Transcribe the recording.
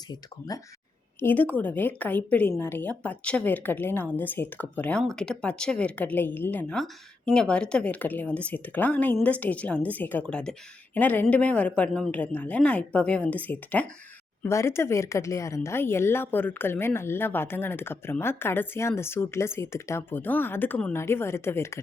சேர்த்துக்கோங்க. இது கூடவே கைப்பிடி நிறைய பச்சை வேர்க்கடலை நான் வந்து சேர்த்துக்க போகிறேன். உங்ககிட்ட பச்சை வேர்க்கடலை இல்லைன்னா நீங்கள் வறுத்த வேர்க்கடலை வந்து சேர்த்துக்கலாம். ஆனால் இந்த ஸ்டேஜில் வந்து சேர்க்கக்கூடாது. ஏன்னா ரெண்டுமே வறுபடணுன்றதுனால நான் இப்போவே வந்து சேர்த்துட்டேன். வறுத்த வேர்க்கடலையாக இருந்தால் எல்லா பொருட்களுமே நல்லா வதங்கினதுக்கப்புறமா கடைசியாக அந்த சூட்டில் சேர்த்துக்கிட்டா போதும். அதுக்கு முன்னாடி வறுத்த வேர்க்கடலை.